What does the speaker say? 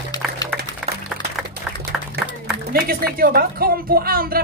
Mycket snyggt jobbat. Kom på andra.